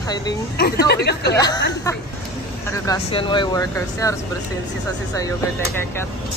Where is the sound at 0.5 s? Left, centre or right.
Left.